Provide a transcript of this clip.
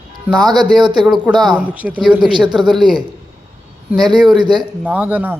ನಾಗದೇವತೆಗಳು ಕೂಡ ಈ ಒಂದು ಕ್ಷೇತ್ರದಲ್ಲಿ ನೆಲೆಯೂರಿದೆ. ನಾಗನ.